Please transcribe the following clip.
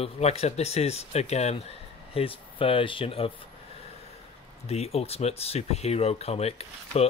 Like I said, this is again his version of the Ultimate Superhero comic, but